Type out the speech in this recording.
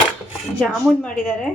ಜಾಮೂನ್ ಮಾಡಿದ್ದಾರೆ.